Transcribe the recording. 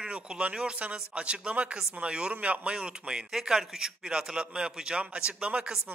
Ürünü kullanıyorsanız açıklama kısmına yorum yapmayı unutmayın. Tekrar küçük bir hatırlatma yapacağım. Açıklama kısmında